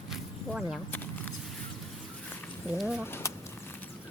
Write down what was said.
โอ้ เหนียว ดินนี่นะ